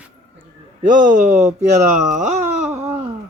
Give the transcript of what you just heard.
ইয়ো পেয়ারা।